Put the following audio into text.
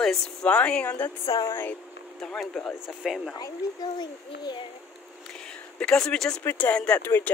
Is flying on that side. The hornbill is a female. Why are we going here? Because we just pretend that we're